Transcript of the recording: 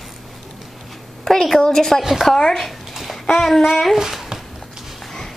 Pretty cool, just like the card. And then